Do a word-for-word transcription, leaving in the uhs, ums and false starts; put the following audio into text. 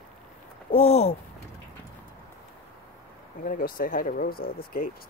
Whoa! I'm gonna go say hi to Rosa. This gate just